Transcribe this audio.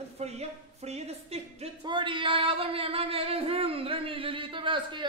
Men flyet, det styrtet. Fordi jeg hadde med meg mer enn 100 milliliter væske.